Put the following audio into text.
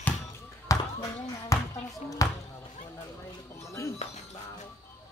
Wala na, awan tamas mo.